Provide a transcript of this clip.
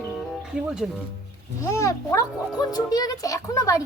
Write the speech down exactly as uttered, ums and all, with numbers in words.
কি বলছেন কি? হ্যাঁ, পড়া কখন ছুটি হয়ে গেছে, এখনো বাড়ি।